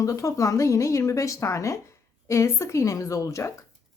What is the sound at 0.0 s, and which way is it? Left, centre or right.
Speech, left.